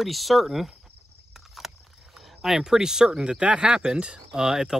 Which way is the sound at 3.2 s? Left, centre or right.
Right.